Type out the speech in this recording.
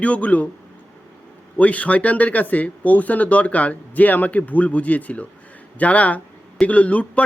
ভিডিওগুলো ওই শয়তানদের কাছে পৌঁছানো দরকার যে আমাকে ভুল বুঝিয়েছিল, যারা এগুলো লুটপাট।